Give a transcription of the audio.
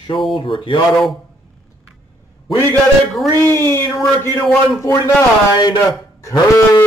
Schold, rookie auto. We got a green rookie to 149, Kurt.